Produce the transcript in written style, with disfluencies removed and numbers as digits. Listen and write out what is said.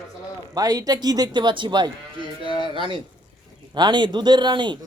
ভাই, এটা কি দেখতে পাচ্ছি ভাই? জি, এটা রানী। রানী, দুধের রানী।